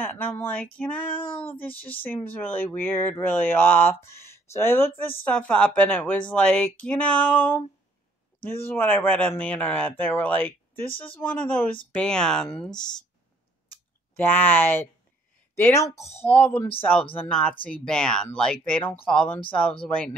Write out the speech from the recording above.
And I'm like, you know, this just seems really weird, really off. So I looked this stuff up and it was like, you know, this is what I read on the internet. They were like, this is one of those bands that they don't call themselves a Nazi band. Like, they don't call themselves white.